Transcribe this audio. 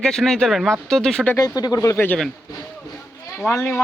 শুনে নিতে পারবেন, মাত্র 200 টাকায় পেটিকোটগুলো পেয়ে যাবেন। অনলি।